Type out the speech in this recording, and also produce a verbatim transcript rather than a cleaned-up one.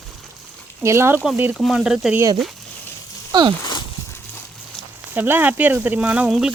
எல்லாருக்கும் அப்படி இருக்குமான்றது தெரியாது. ஆ, எவ்வளோ ஹாப்பியாக இருக்குது தெரியுமா? ஆனால் உங்களுக்கு.